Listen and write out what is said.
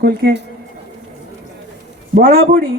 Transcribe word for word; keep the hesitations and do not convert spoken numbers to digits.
সকলকে। বরাবরই।